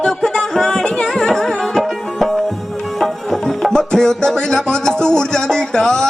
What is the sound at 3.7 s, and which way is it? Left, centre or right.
Music, centre.